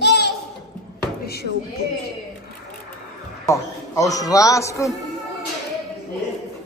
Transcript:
Ó, ó o churrasco.